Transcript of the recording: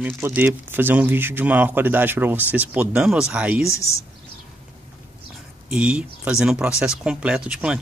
Poder fazer um vídeo de maior qualidade para vocês, podando as raízes e fazendo um processo completo de plantio.